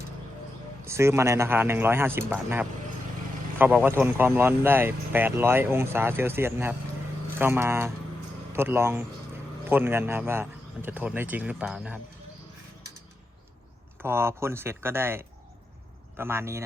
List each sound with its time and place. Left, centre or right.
0.9 s speech: centre
14.0 s speech: centre